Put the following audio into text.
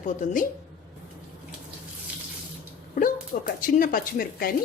పోతుంది. ఇప్పుడు ఒక చిన్న పచ్చిమిరపకాయని